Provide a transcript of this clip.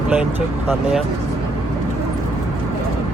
Lane 2, Sarnia.